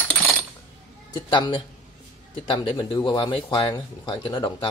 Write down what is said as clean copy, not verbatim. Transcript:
Chích tâm nha, chích tâm để mình đưa qua máy khoan, mình khoan cho nó đồng tâm.